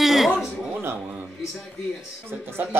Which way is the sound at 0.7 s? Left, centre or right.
Right.